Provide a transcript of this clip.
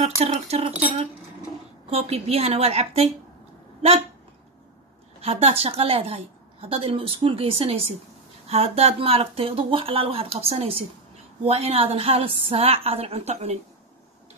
Jarag jarag jarag, koobkii biyahana waad cabtay. Dhag. Haddaad shaqo leedahay, haddaad ilmo iskuul geysanaysid, haddaad maaragtay adugu wax allaal waxaad qabsanaysid, waa inaadan hal saac aadan cunto cunin.